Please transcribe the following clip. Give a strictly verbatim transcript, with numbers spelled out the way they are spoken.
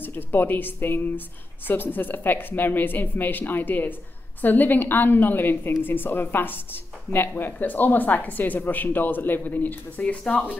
Such as bodies, things, substances, effects, memories, information, ideas. So living and non-living things in sort of a vast network that's almost like a series of Russian dolls that live within each other. So you start with